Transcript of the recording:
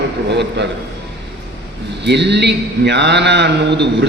ಭಗವತ್ಪಾದರು. ಎಲ್ಲಿ ಜ್ಞಾನ ಅನ್ನುವುದು.